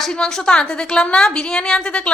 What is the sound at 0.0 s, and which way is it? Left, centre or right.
A woman's voice, centre.